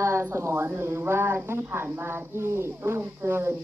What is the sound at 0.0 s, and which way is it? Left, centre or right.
Speech, right.